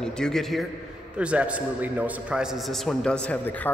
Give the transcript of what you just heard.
When you do get here, there's absolutely no surprises. This one does have the car.